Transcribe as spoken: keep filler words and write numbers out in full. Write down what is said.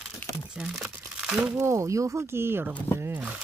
진짜. 요거, 요 흙이 여러분들.